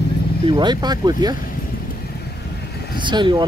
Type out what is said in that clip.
Be right back with you to tell you I